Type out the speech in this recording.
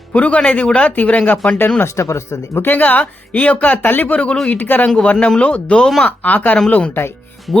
పురుగు అనేది కూడా తీవ్రంగా పంటను నష్టపరుస్తుంది. ముఖ్యంగా ఈ యొక్క తల్లి పురుగులు ఇటుక రంగు వర్ణంలో దోమ ఆకారంలో ఉంటాయి.